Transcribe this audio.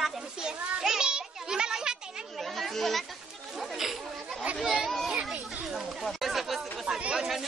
你们。